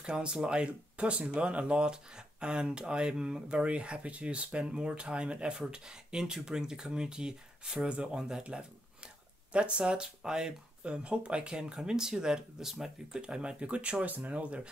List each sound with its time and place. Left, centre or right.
0.0 s speech: centre
13.2 s speech: centre